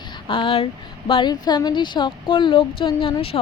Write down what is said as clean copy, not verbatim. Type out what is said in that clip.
আর বাড়ির ফ্যামিলির সকল লোকজন যেন।